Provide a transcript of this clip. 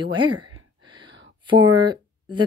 Beware, for the